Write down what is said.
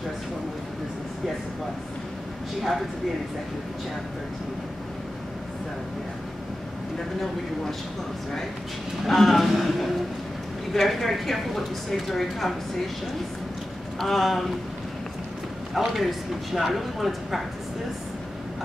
Dress formally for business. Yes, it was. She happened to be an executive for Channel 13. So, yeah. You never know where you wash clothes, right? Be very, very careful what you say during conversations. Elevator speech. Now, I really wanted to practice this.